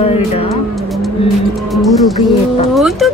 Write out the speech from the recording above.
ಊರುಗು ಏಪ.